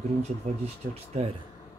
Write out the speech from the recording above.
Gruncie 24.